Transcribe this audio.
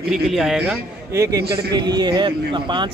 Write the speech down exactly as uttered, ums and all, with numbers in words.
बिक्री के लिए आएगा। एक एकड़ के लिए है पाँच।